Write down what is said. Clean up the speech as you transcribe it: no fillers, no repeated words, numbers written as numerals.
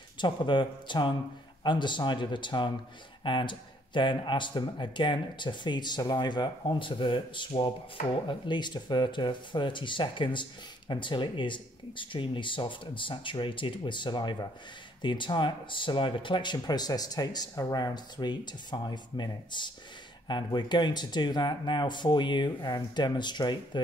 Top of the tongue, underside of the tongue, and then ask them again to feed saliva onto the swab for at least a further 30 seconds until it is extremely soft and saturated with saliva. The entire saliva collection process takes around 3 to 5 minutes. And we're going to do that now for you and demonstrate the